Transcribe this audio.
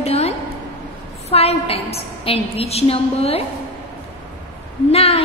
Done 5 times. And which number? 9.